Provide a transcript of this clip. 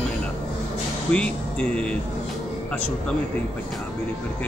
Mela. Qui assolutamente impeccabili, perché.